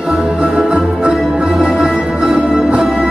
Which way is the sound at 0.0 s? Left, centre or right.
Centre.